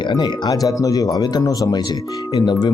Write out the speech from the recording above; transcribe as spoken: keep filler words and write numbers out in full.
અને આ જાતનો જે વાવેતરનો સમય છે એ નવેમ્બર.